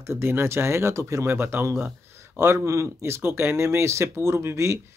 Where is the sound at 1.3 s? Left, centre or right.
Right.